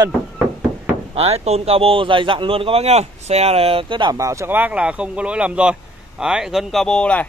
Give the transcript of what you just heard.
Đấy, tôn cabo dày dặn luôn các bác nhá. Xe này cứ đảm bảo cho các bác là không có lỗi lầm rồi. Đấy, gân cabo này.